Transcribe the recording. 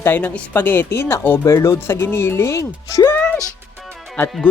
Tayo ng spaghetti na overload sa giniling. Sheesh! At